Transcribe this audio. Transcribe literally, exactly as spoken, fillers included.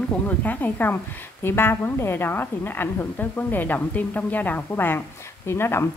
Của người khác hay không. Thì ba vấn đề đó thì nó ảnh hưởng tới vấn đề động tim trong gia đạo của bạn. Thì nó động.